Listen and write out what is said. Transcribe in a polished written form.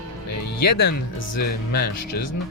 Jeden z mężczyzn.